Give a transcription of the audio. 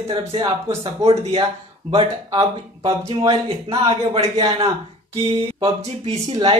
तरफ से आपको सपोर्ट दिया, बट अब PUBG mobile इतना आगे बढ़ गया है ना कि PUBG PC live.